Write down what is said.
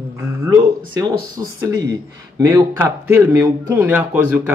Dlo, se yon sous li ye. Men yo kapte l, men ou konnen akòz yo.